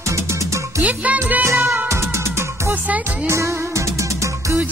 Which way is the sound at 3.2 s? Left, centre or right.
Right.